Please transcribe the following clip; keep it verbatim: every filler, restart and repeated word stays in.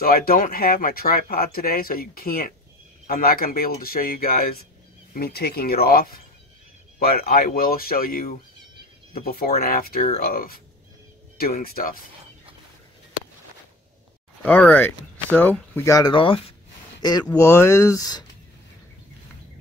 So I don't have my tripod today, so you can't, I'm not gonna be able to show you guys me taking it off, but I will show you the before and after of doing stuff. Alright, so we got it off. It was